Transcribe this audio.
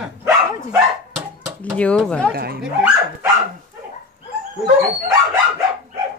Ljubav dajemo.